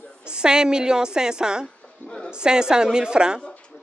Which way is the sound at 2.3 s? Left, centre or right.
Centre.